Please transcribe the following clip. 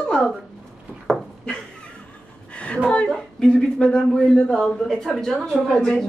Mı aldın? Ne oldu? Biri bitmeden bu elle de aldı. E tabi canım. Çok acı.